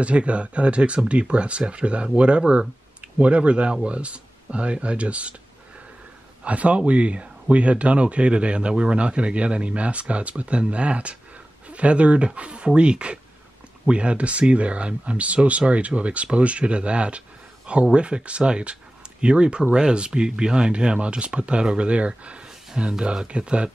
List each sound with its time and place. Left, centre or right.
0.0 s a man's voice: right
6.4 s a man's voice: right